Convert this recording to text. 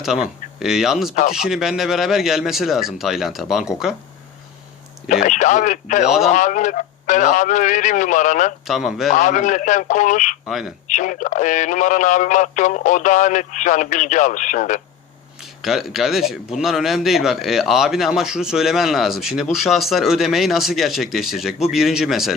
Tamam. Yalnız bir kişinin benimle beraber gelmesi lazım Tayland'a, Bangkok'a. İşte abi sen bu adam abime, ben abime vereyim numaranı. Tamam, ver hemen. Abimle sen konuş. Aynen. Şimdi numaranı abime atıyorum. O daha net yani bilgi alır şimdi. Kardeş bunlar önemli değil bak. Abine ama şunu söylemen lazım. Şimdi bu şahıslar ödemeyi nasıl gerçekleştirecek? Bu birinci mesele.